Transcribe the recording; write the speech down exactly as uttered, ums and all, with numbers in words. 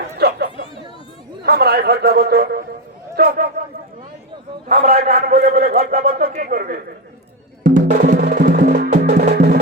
চ, আমরাই ঘর যাবো তো, চ, আমরা গান বলে বলে ঘর যাবো তো কি করবে?